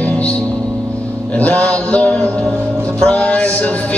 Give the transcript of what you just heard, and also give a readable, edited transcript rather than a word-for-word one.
And I learned the price of